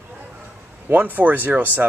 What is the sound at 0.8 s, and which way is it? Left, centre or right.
Speech, right.